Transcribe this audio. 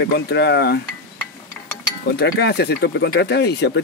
Contra acá, se hace tope contra acá y se aprieta.